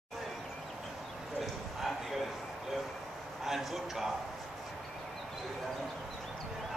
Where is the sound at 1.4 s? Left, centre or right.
Centre.